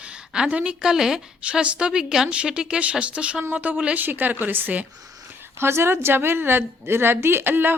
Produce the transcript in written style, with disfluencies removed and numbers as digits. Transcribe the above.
আধুনিককালে স্বাস্থ্যবিজ্ঞান সেটিকে স্বাস্থ্যসম্মত বলে স্বীকার করেছে। হযরত জাবের রাদিয়াল্লাহু।